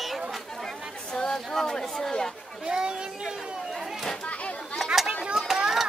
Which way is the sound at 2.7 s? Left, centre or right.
Centre.